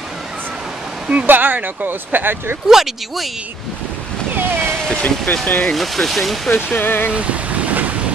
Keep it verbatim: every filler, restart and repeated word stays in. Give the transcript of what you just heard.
Barnacles, Patrick, what did you eat? Yeah. Fishing, fishing, fishing, fishing.